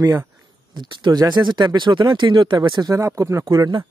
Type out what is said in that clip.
तो जैसे जैसे टेम्परेचर होता है ना चेंज होता है, वैसे वैसे ना आपको अपना कूलेंट ना।